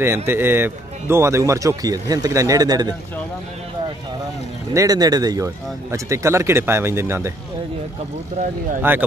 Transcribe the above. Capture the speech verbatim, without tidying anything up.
ते एह् दोवां दी उम्र चोखी है, हिन तक नेड़े नेड़े दे। चौदां महीने दा, अठारां महीने। नेड़े नेड़े दे ही होए। अच्छा, ते कलर केह्ड़े पाए वंदे इन्हां दे? एह् जी कबूतरा जी। आ।